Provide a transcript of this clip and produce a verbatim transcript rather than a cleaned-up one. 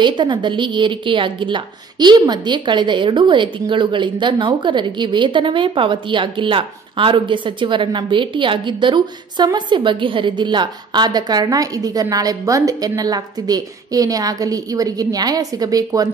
ವೇತನದಲ್ಲಿ ಏರಿಕೆಯಾಗಿಲ್ಲ. ಈ ಮಧ್ಯೆ ಕಳೆದ ಎರಡೂವರೆ ತಿಂಗಳುಗಳಿಂದ ನೌಕರರಿಗೆ ವೇತನವೇ ಪಾವತಿಯಾಗಿಲ್ಲ. ಆರೋಗ್ಯ ಸಚಿವರನ್ನ ಭೇಟಿಯಾಗಿದ್ದರೂ ಸಮಸ್ಯೆ ಬಗೆಹರಿದಿಲ್ಲ. ಆದ ಕಾರಣ ಇದೀಗ ನಾಳೆ ಬಂದ್ ಎನ್ನಲಾಗ್ತಿದೆ. ಏನೇ ಆಗಲಿ ಇವರಿಗೆ ನ್ಯಾಯ ಸಿಗಬೇಕು ಅಂತ.